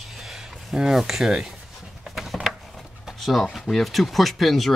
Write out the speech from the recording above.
Okay. So we have two push pins.